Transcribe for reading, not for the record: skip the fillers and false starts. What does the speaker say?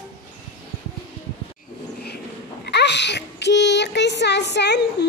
أحكي قصصا.